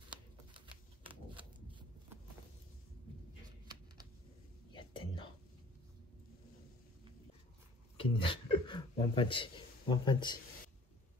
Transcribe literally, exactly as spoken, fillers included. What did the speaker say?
やってんの。気になる。ワンパンチ、ワンパンチ。